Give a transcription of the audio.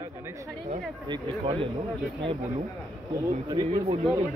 एक और ले लो जिसमें बोलूँ कि बीच में भी बोलूँ कि।